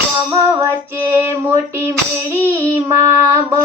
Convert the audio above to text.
ગોમ વચ્ચે મોટી મેડીમાં.